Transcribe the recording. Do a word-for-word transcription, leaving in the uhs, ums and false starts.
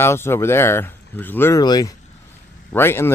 House over there, it was literally right in the